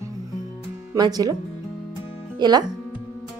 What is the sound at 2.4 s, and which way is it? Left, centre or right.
Speech, centre.